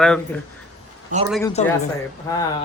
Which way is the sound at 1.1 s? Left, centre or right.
Right.